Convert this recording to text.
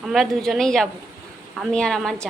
আমরা দুজনেই যাব, আমি আর আমার।